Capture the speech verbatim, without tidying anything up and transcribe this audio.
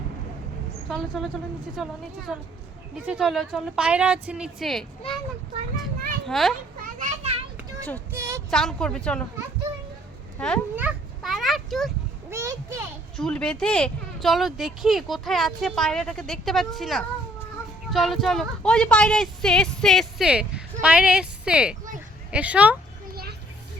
চলো চলো চলো, নিচে চলো, নিচে চলো, নিচে চলো, চলো, পায়রা আছে নিচে। হ্যাঁ, চান করবে, চলো। হ্যাঁ, চুল বেঁধে চলো দেখি কোথায় আছে পায়রাটাকে, দেখতে পাচ্ছি না। চলো চলো, ওই যে পায়রা এসছে, এসছে, এসছে, পায়রা এসছে, এসো।